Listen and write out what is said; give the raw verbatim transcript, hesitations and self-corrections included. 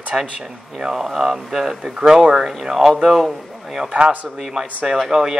Attention. You know, um, the, the grower, you know, although, you know, passively you might say like, oh yeah,